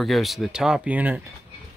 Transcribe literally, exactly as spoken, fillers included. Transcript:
Goes to the top unit.